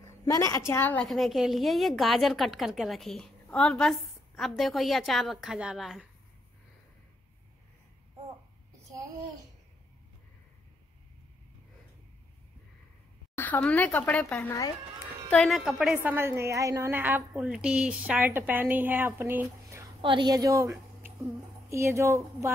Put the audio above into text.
मैंने अचार रखने के लिए ये गाजर कट करके रखी और बस अब देखो ये अचार रखा जा रहा है। हमने कपड़े पहनाए तो इन्हें कपड़े समझ नहीं आए, इन्होंने अब उल्टी शर्ट पहनी है अपनी, और ये जो।